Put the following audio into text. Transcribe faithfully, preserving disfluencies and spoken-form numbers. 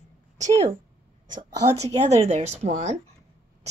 two. So all together there's one,